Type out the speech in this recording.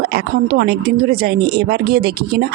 এখন তো অনেক দিন ধরে যাইনি, এবার গিয়ে দেখি কিনা।